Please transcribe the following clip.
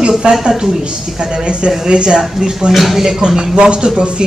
Di offerta turistica deve essere resa disponibile con il vostro profilo.